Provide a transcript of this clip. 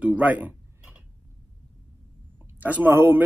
Through writing. That's my whole